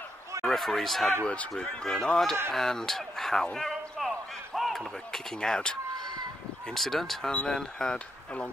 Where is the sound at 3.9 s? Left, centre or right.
Centre.